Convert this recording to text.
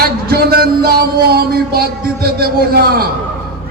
একজনের নামও আমি বাদ দিতে দেব না।